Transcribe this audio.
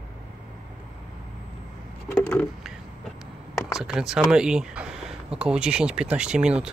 Zakręcamy i około 10-15 minut.